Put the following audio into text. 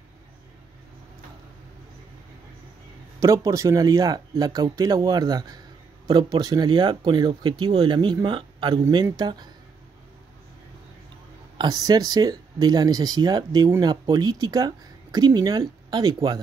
Proporcionalidad. La cautela guarda proporcionalidad con el objetivo de la misma, argumenta hacerse de la necesidad de una política criminal adecuada.